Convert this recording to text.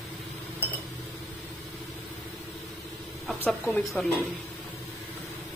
अब सबको मिक्स कर लूँगी।